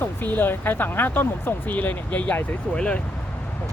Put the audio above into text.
ส่งฟรีเลย ใครสั่ง 5 ต้นผมส่งฟรีเลยเนี่ย ใหญ่ๆ สวยๆเลย